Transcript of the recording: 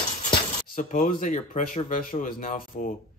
Suppose that your pressure vessel is now full.